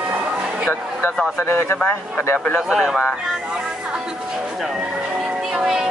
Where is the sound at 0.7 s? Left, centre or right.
Left.